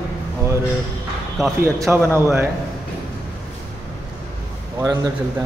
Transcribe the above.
और काफ़ी अच्छा बना हुआ है। और अंदर चलते हैं।